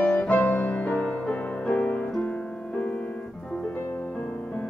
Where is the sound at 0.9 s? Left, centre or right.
Centre.